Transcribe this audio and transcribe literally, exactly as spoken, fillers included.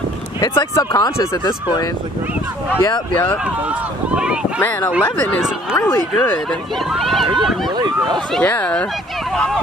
It's like subconscious at this point. Yep, yep. Man, eleven is really good. They're getting really aggressive. Yeah.